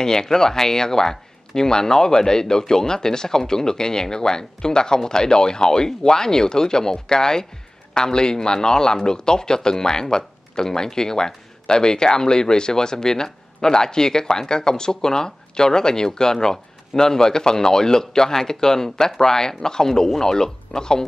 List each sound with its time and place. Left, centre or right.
0.0 s speech: left